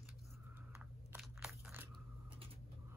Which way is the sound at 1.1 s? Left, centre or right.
Centre.